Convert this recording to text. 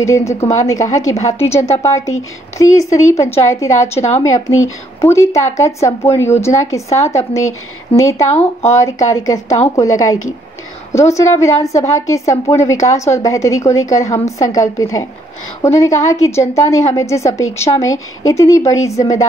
वीरेंद्र कुमार ने कहा कि भारतीय जनता पार्टी त्रिस्तरीय पंचायती राज चुनाव में अपनी पूरी ताकत संपूर्ण योजना के साथ अपने नेताओं और कार्यकर्ताओं को लगाएगी। रोसड़ा विधानसभा के संपूर्ण विकास और बेहतरी को लेकर हम संकल्पित हैं। उन्होंने कहा कि जनता ने हमें जिस अपेक्षा में इतनी बड़ी जिम्मेदारी।